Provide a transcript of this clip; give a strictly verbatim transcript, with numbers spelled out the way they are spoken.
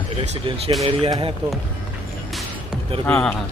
Residential area है तो इधर भी। हाँ।